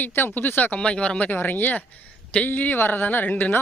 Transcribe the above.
தான் புதுசாக கம்மாய்க்கு வர மாதிரி வர்றீங்க. டெய்லி வர்றதானா 2 நாள்.